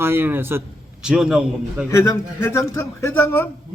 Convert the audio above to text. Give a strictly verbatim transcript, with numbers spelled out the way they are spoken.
한의원에서 지원 나온 겁니까? 이거? 해장 해장탕 해장함?